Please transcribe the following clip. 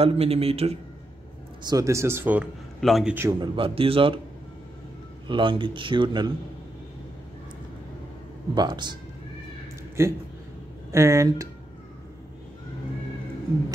Millimeter. So this is for longitudinal bar. These are longitudinal bars. Okay, and